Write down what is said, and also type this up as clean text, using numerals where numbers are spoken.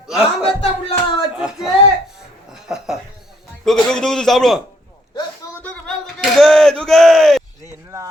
நான் பெத்த புள்ள வச்சுச்சு. தூக்கு தூக்கு தூக்கு, சாப்பிடுவோம். தூக்கு தூக்கு, மேல தூக்கு. தூக்கு தூக்கு. என்னடா?